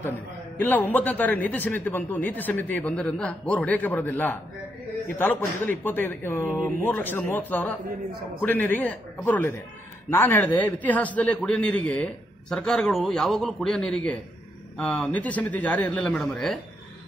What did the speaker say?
ಇಲ್ಲ 9ನೇ ತಾರೀಕು ನೀತಿ ಸಮಿತಿ ಬಂತು. ನೀತಿ ಸಮಿತಿ ಬಂದರಿಂದ ಬೋರ್ ಹೊಡೆಯೋಕೆ ಬರೋದಿಲ್ಲ. ಈ ತಾಲೂಕು ಪಂಚಾಯತಲ್ಲಿ 3,30,000 ಕುಡಿಯ ನೀರಿಗೆ ಅಪ್ರೂವಲ್ ಇದೆ. ನಾನು ಹೇಳಿದೆ, ಇತಿಹಾಸದಲ್ಲಿ ಕುಡಿಯ ನೀರಿಗೆ ಸರ್ಕಾರಗಳು ಯಾವಾಗಲೂ ಕುಡಿಯ ನೀರಿಗೆ ನೀತಿ ಸಮಿತಿ ಜಾರಿ ಇರಲಿಲ್ಲ ಮೇಡಮ್ ಅವರೇ.